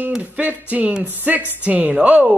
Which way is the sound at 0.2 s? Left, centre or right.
Right.